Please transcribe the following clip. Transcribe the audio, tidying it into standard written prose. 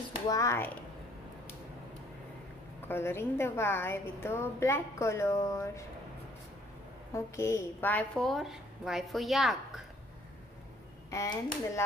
Y. Coloring the Y with a black color. Okay, Y for yak. And the